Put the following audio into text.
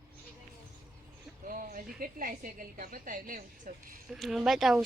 તો હજી કેટલાય છે ગલકા, બતાવી લે ઉત્સવ. હું બતાવું.